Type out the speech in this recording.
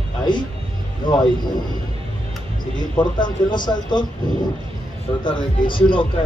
Ahí, no ahí. Así que es importante en los saltos tratar de que si uno cae.